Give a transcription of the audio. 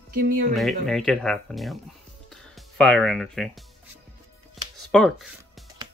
Give me a rainbow. Make it happen, yep. Fire Energy. Spark.